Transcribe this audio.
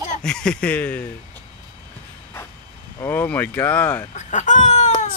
Oh my God.